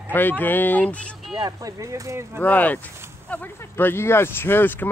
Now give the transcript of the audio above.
Play games. Yeah, play video games. Right. But you guys chose to come